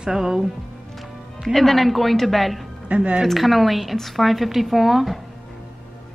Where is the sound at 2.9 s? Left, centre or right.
Right.